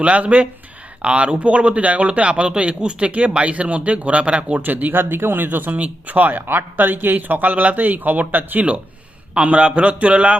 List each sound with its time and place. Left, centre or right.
0.0 s a man's voice: right
3.1 s a man's voice: right
4.6 s speech: right
5.7 s speech: right
9.4 s a man's voice: right